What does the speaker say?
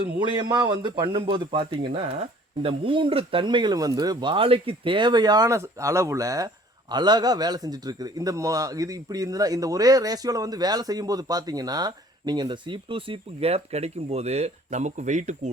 மூலியமா வந்து பண்ணும்போது பார்த்தீங்கன்னா இந்த மூன்று தன்மைகளும் வந்து வாழைக்கு தேவையான அளவுல அழகா வேலை செஞ்சுட்டு இருக்குது. இது இப்படி இருந்ததுன்னா இந்த ஒரே ரேஷியோல வந்து வேலை செய்யும் போது பார்த்தீங்கன்னா நீங்க இந்த cheap to cheap gap கிடைக்கும் போது நமக்கு வெயிட் கூடும்.